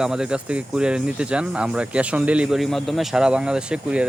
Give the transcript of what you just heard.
আমাদের কাছ থেকে কুরিয়ারে নিতে চান, আমরা ক্যাশ অন ডেলিভারির মাধ্যমে সারা বাংলাদেশে কুরিয়ারে।